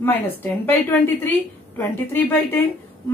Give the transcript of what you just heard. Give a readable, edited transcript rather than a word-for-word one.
minus 10 by 23, 23 by 10.